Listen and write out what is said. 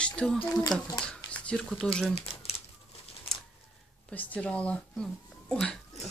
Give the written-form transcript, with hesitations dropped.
Что вот так вот. Стирку тоже постирала. Ну, ой.